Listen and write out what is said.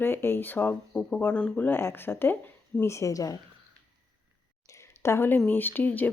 এই সব উপকরণগুলো একসাথে মিশে যায়। তাহলে মিষ্টির যে